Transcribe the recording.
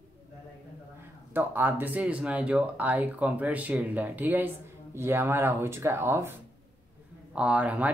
तो आप देखिए इसमें जो आई कॉम्प्लीट शील्ड है, ठीक है, ये हमारा हो चुका है ऑफ। और हमारे।